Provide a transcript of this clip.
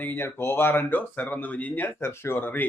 കഴിഞ്ഞാൽ കോവാറന്റോ, സെർ എന്ന് പറഞ്ഞു കഴിഞ്ഞാൽ സെർഷ്യോററി.